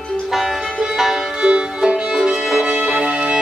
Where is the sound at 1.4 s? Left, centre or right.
Right.